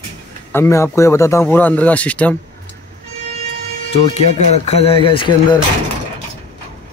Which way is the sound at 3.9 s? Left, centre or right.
Left.